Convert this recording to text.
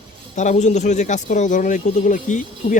তারা বুঝুন দর্শক যে কাজ করার ধরনের এই কবুতরগুলো কি খুবই।